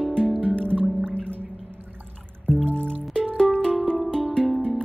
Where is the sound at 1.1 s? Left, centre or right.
Left.